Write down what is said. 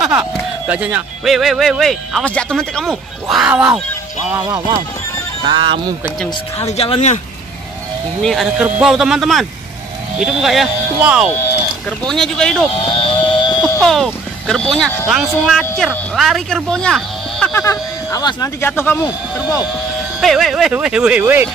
Gajahnya. Weh, weh, weh, weh. Awas jatuh nanti kamu. Wow, wow. Wow, wow, wow, wow. Kamu kenceng sekali jalannya. Ini ada kerbau teman-teman. Hidup nggak ya? Wow. Kerbaunya juga hidup. Oh, kerbaunya langsung ngacir, lari kerbaunya. Awas nanti jatuh kamu, kerbau. Weh, weh, weh, weh, weh, weh.